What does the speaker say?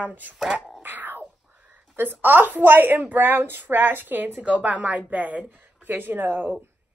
This off-white and brown trash can to go by my bed because, you know,